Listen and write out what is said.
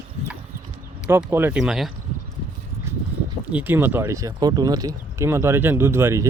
ટોપ ક્વોલિટીમાં છે. એ કિંમતવાળી છે, ખોટું નથી, કિંમતવાળી છે ને દૂધવાળી છે.